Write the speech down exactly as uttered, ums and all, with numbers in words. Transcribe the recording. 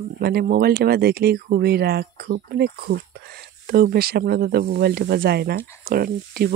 মানে মোবাইল টেপা দেখলেই খুবই রাগ, খুব মানে খুব। তো উমের সামনে তো মোবাইল টেপা যায় না, কারণ টিপ।